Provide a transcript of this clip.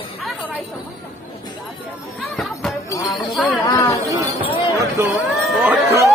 Bodoh.